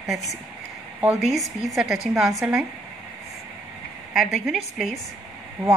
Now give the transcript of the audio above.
Let's see. All these beads are touching the answer line. At the units place, 1.